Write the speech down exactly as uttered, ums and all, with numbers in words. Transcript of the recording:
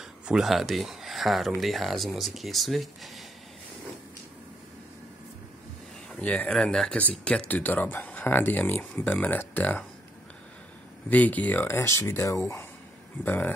Full há dé három dé házi mozi készülék. Ugye rendelkezik kettő darab há dé em i bemenettel, vé gé á S videó bemenet.